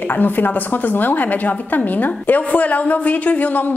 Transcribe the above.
No final das contas não é um remédio, é uma vitamina. Eu fui olhar o meu vídeo e vi o nome